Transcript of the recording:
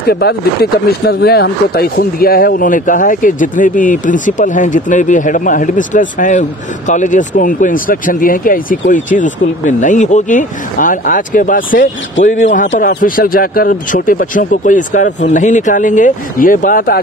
के बाद deputy commissioner ने हमको तयख़ुन दिया है। उन्होंने कहा है कि जितने भी प्रिंसिपल हैं, जितने भी हेडमिस्ट्रेस हैं कॉलेजेस को, उनको इंस्ट्रक्शन दिए हैं कि ऐसी कोई चीज़ स्कूल में नहीं होगी। आज के बाद से कोई भी वहाँ पर ऑफिशियल जाकर छोटे बच्चों को कोई स्कार्फ नहीं निकालेंगे। ये बात आज।